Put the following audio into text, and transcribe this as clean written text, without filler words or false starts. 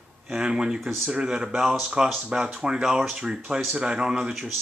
And when you consider that a ballast costs about $20 to replace it, I don't know that you're